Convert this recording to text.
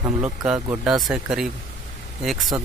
हम लोग का गोड्डा से करीब 100।